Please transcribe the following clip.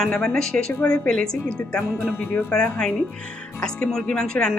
রান্নাবান্না শেষও করে ফেলেছি, কিন্তু তেমন কোনো ভিডিও করা হয়নি। আজকে মুরগির মাংস রান্না।